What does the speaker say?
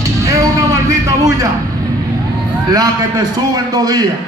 Es una maldita bulla la que te suben 2 días.